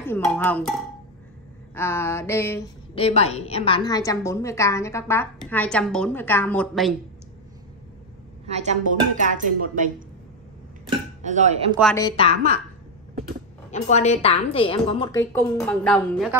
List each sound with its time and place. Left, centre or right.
0.0 s cowbell: centre
1.8 s a woman's voice: centre
3.0 s a woman's voice: centre
8.5 s a woman's voice: right
10.9 s speech: right
11.8 s a woman's voice: centre
13.7 s a woman's voice: left; by 16.3 s centre